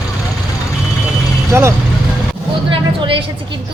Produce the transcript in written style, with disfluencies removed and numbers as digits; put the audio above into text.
চলো বন্ধুরা, আমরা চলে এসেছি কিন্তু।